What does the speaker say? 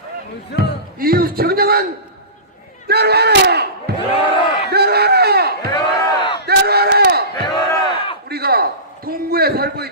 이유수 청장은 내려와라! 내려와라! 내려와라! 내려와라! 우리가 동구에 살고.